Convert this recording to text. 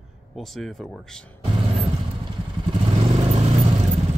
We'll see if it works.